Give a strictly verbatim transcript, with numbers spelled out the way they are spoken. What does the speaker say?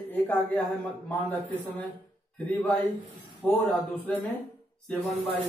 एक आ गया है मान रखते समय three by four और दूसरे में सेवन बाई।